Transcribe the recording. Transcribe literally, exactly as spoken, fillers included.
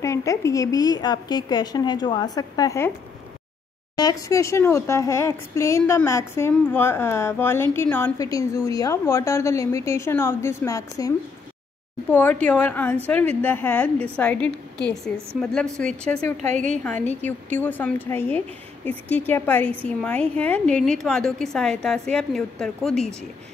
है, तो ये भी आपके क्वेश्चन है जो आ सकता है। नेक्स्ट क्वेश्चन होता है explain the maxim volenti non fit injuria, what are the limitation of this maxim, support your answer with the help decided cases. मतलब स्वेच्छा से उठाई गई हानि की उक्ति को समझाइए, इसकी क्या परिसीमाएं हैं, निर्णीत वादों की सहायता से अपने उत्तर को दीजिए।